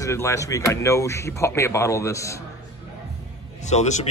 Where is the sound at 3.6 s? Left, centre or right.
Left.